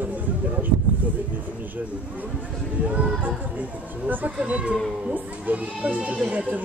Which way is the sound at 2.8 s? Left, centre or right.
Right.